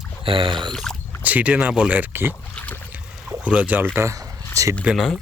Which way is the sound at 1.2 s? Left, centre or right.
Centre.